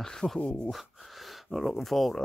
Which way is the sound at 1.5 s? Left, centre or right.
Centre.